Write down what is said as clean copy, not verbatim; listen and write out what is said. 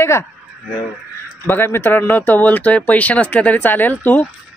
का? बघा मित्रांनो, तो बोलतोय पैसे नसले तरी चालेल, तू.